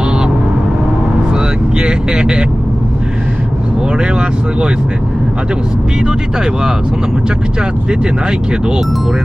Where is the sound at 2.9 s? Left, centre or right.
Centre.